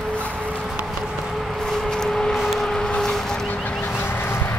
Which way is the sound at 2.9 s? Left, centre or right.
Centre.